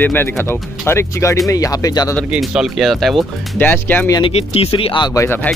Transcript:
मैं दिखाता हूँ हर एक गाड़ी में यहाँ पे ज़्यादातर के इंस्टॉल किया जाता है वो डैश कैम, यानी कि तीसरी आँख भाई साहब, है।